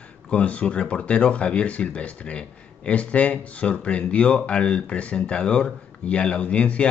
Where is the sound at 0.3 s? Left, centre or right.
Left.